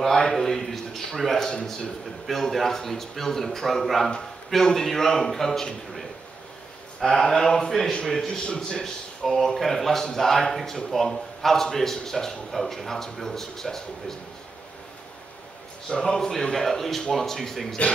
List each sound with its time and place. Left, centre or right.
0.0 s a man's voice: centre
1.4 s a man's voice: left
2.2 s a man's voice: centre
7.0 s a man's voice: centre
15.9 s a man's voice: centre